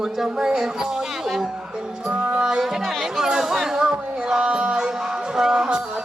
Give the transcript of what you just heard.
จะไม่ขออยู่เป็นชาย ถ้าเสียเวลา ชา